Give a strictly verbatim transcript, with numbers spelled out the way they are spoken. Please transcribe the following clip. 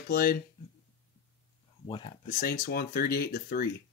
Played. What happened? The Saints won thirty-eight to three.